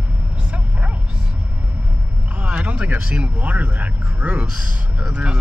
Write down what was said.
So gross. Oh, I don't think I've seen water that gross other than.